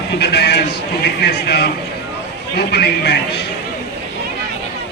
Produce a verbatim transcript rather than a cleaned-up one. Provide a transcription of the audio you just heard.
To the dais to witness the opening match.